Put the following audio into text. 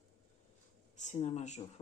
Sina Major.